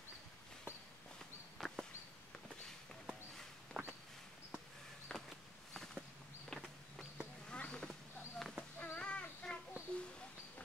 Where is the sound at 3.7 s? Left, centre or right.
Centre.